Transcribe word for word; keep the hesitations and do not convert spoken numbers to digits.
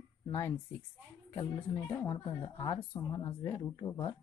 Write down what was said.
nine six ক্যালকুলেশনে এটা one point আর সমান আসবে রুট ওভার।